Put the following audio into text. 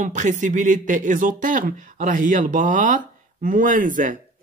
Compressibilité isotherme راه هي ال bar moins un.